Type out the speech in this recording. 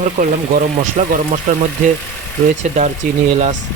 করলাম গরম মশলা। গরম মশলার মধ্যে রয়েছে দারচিনি, এলাচ।